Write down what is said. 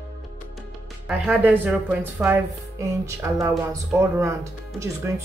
I added 0.5 inch allowance all round, which is going